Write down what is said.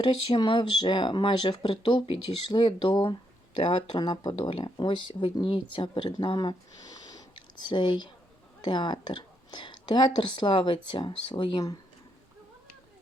До речі, ми вже майже впритул підійшли до театру на Подолі. Ось видніється перед нами цей театр. Театр славиться своїм.